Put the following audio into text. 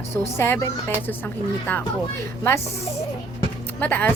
So, 7 pesos ang kinita ko. Mas mataas.